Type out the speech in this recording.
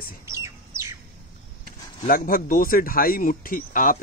लगभग 2 से 2.5 मुट्ठी आप।